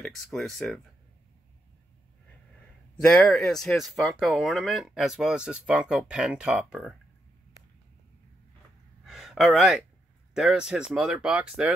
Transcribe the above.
Exclusive. There is his Funko ornament as well as his Funko pen topper. All right, there is his mother box. There